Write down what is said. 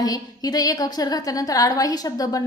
आहे. इथं एक अक्षर घातल्यानंतर आडवाही शब्द बनणार.